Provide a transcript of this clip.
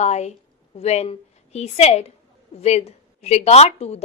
When he said, with regard to